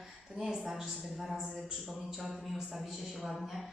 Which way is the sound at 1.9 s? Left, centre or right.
Centre.